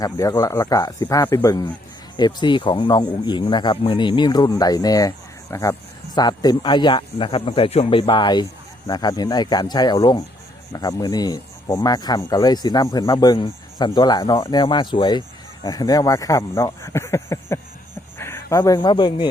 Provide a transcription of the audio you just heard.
ครับเดี๋ยวละกะสิพาไปเบิ่ง FC ของน้องอุ๋งอิงนะครับมือนี้มีรุ่นใดแน่นะครับสาดเต็มอายะนะครับตั้งแต่ช่วงบ่ายๆนะครับ เห็นไอการใช้เอาลงนะครับมือนี้ผมมาค่ำก็เลยสีน้ำเพิ่นมาเบิงสันตัวละเนาะแนวมาสวย แนวมาค่ำเนาะ มาเบิงมาเบิงนี่